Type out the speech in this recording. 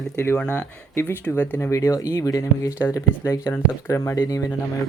ತಿಳಿಯೋಣ. ಇವಿಷ್ಟು ಇವತ್ತಿನ ವಿಡಿಯೋ. ಈ ವಿಡಿಯೋ ನಿಮಗೆ ಇಷ್ಟ ಆದರೆ please like, share, subscribe ಮಾಡಿ. ನೀವೇನು ನಮ್ಮ.